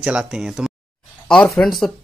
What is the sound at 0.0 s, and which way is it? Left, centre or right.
Speech, centre.